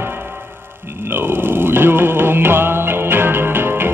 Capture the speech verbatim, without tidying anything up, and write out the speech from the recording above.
Know you're mine.